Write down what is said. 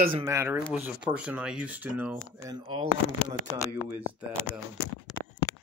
Doesn't matter. It was a person I used to know, and all I'm going to tell you is that.